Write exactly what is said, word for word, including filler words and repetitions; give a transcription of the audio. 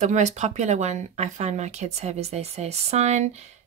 The most popular one I find my kids have is they say sine.